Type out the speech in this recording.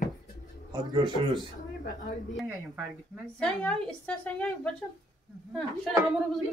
Hadi görüşürüz. Yayın fark etmez. Sen yay, istersen yay bacım. Ha, şöyle hamurumuzu bir